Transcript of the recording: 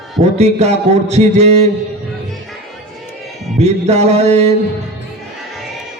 প্রতিজ্ঞা করছি যে বিদ্যালয়ের।